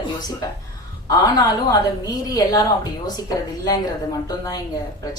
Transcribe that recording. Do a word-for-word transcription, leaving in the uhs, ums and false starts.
யோசிப்பேன். ஆனாலும் அதை மீறி எல்லாரும் அப்படி யோசிக்கிறது இல்லைங்கிறது மட்டும்தான் இங்க பிரச்சனை.